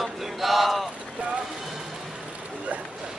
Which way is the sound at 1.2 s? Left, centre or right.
Right.